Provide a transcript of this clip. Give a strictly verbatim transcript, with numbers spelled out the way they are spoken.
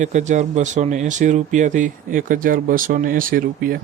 એક હજાર બસો ને એંસી રૂપિયાથી એક હજાર બસો ને એંસી રૂપિયા.